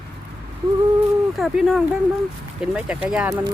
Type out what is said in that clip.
อู้หูค่ะพี่น้องเบิ้งเบิ้งเห็นไหมจักรยานมัน